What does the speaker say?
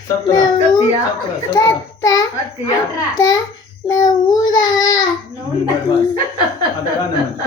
17. 9 17, 17. 7, 8, 9, 10. बरं, बस. आता गाणं म्हण.